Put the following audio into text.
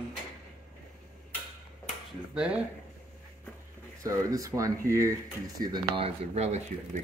Which is there. So this one here, you see the knives are relatively